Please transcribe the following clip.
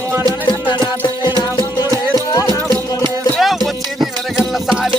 వచ్చింది వెనగల్ల సాలి.